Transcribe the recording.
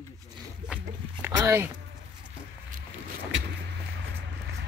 Ay.